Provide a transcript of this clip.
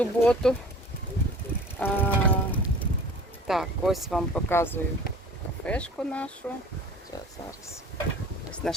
Суботу. Так, ось вам показую кафешку нашу. Зараз. Ось наш.